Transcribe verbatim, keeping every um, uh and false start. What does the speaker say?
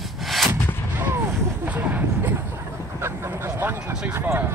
Sponge and cease fire.